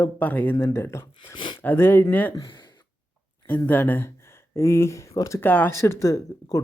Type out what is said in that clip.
പറയുന്നുണ്ട് കേട്ടോ. അത് കഴിഞ്ഞ് എന്താണ് ഈ കുറച്ച് കാശെടുത്ത്.